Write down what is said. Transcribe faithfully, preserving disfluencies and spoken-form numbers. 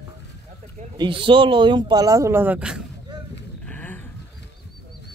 Y solo de un palazo la sacaron.